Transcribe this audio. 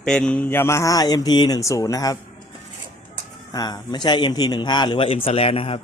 เป็น Yamaha MT 10นะครับ ไม่ใช่ MT 15หรือว่า M Slash นะครับ